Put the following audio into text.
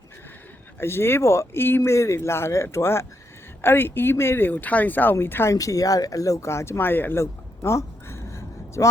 အရေးပေါ် email တွေလာတဲ့အတွက်အဲ့ဒီ email တွေကိုထိုင်စောင့်ပြီးထိုင်ဖြေရတဲ့အလုပ်ကကျမရဲ့အလုပ်ပါနော်။ ကျမ။